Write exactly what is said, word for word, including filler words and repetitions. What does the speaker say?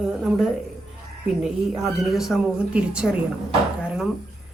നമ്മുടെ പിന്നെ ഈ ആധുനിക സമൂഹം തിരിച്ചറിയണം. കാരണം.